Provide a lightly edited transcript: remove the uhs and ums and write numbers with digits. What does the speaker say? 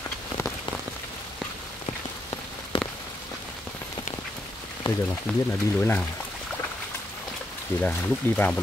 Bây giờ là không biết là đi lối nào. Chỉ là lúc đi vào một.